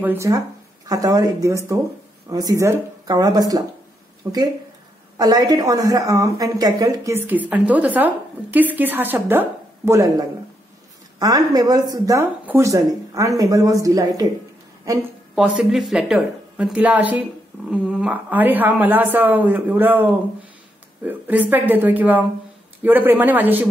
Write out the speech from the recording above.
मेबलच्या हातावर एक दिवस तो सीझर कावळा बसला. Okay, alighted on her arm and cackled, "Kiss, kiss." आणि तो तसा किस किस हा शब्द बोलायला लागला. आंट मेबल सुद्धा खुश झाली. Aunt Mabel was delighted and possibly flattered. तिला अशी, अरे हा मला असं एवढं रिस्पेक्ट देतोय किंवा एवढं प्रेमाने माझ्याशी.